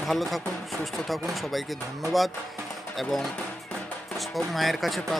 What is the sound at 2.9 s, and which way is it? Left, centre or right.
Speech, centre.